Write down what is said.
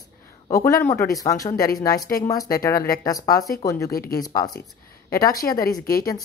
Ocular motor dysfunction, there is nystagmus, lateral rectus palsy, conjugate gaze palsies. Ataxia, there is gait and